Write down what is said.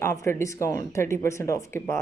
After discount 30% of के बाद।